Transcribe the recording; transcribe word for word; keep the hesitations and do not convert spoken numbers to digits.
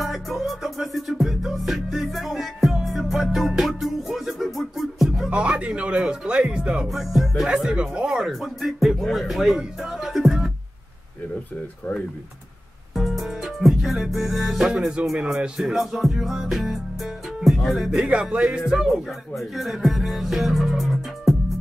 Oh, I didn't know that was plays though. That's even harder. They orange plays. Yeah, that shit is crazy. Watch when they zoom in on that shit. He got plays too. Yeah, they both got plays.